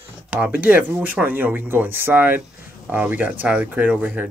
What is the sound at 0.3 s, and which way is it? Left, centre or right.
Speech, right.